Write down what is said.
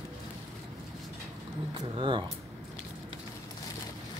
Good girl.